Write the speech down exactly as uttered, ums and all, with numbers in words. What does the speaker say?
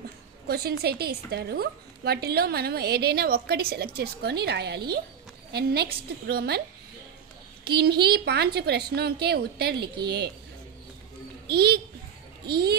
Questions అయితే ఇస్తారు. వాటిల్లో మనము ఏదైనా ఒక్కటి సెలెక్ట్ చేసుకొని రాయాలి. అండ్ నెక్స్ట్ రోమన్, किन्हीं पांच प्रश्नों के उत्तर लिखिए. ఈ ఈ.